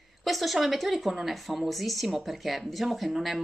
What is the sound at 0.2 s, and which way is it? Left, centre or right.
A man's voice, centre.